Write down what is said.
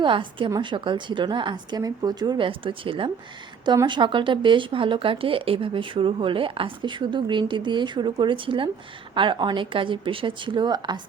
আজকে আমার সকাল ছিল না, আজকে আমি প্রচুর ব্যস্ত ছিলাম। তো আমার সকালটা বেশ ভালো কাটে এভাবে শুরু হলে। আজকে শুধু গ্রিন টি দিয়ে শুরু করেছিলাম, আর অনেক কাজের প্রেশার ছিল। আজকে।